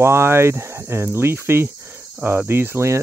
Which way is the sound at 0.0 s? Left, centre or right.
Right.